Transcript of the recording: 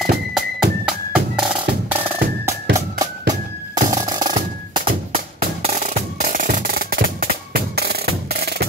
(no speech)